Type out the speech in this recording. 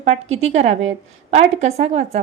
पाठ किती करावेत, पाठ कसा वाचावा?